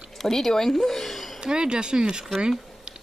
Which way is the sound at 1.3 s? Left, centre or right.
Right.